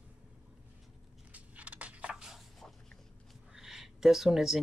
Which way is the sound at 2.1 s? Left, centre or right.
Centre.